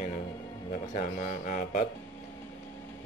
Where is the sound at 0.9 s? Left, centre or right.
Left.